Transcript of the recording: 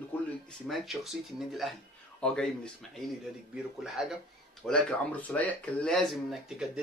كل سمات شخصية النادي الأهلي. جاي من الإسماعيلي، نادي كبير وكل حاجة، ولكن عمرو السوليه كان لازم انك تجدد.